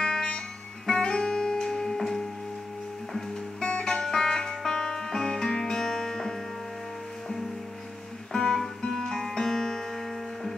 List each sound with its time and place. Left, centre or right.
0.0 s music: left
8.3 s music: centre